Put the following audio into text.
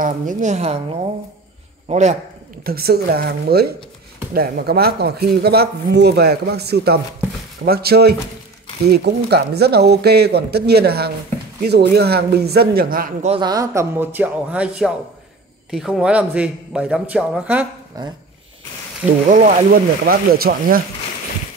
Làm những cái hàng nó đẹp, thực sự là hàng mới, để mà các bác mà khi các bác mua về các bác sưu tầm, các bác chơi thì cũng cảm thấy rất là ok. Còn tất nhiên là hàng ví dụ như hàng bình dân chẳng hạn có giá tầm 1 triệu, 2 triệu thì không nói làm gì, 7-8 triệu nó khác. Đấy. Đủ các loại luôn để các bác lựa chọn nhá.